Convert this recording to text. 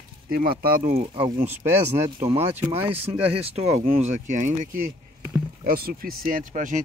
Tem matado alguns pés, né, de tomate, mas ainda restou alguns aqui ainda que é o suficiente para a gente.